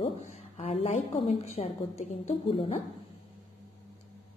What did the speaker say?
আর like, comment, share করতে কিন্তু ভুলো না।